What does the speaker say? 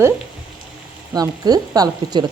നമുക്ക് തിളപ്പിച്ചെടുക്കാം.